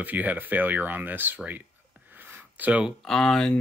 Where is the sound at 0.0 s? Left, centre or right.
Right.